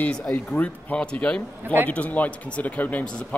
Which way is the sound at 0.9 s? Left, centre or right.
Centre.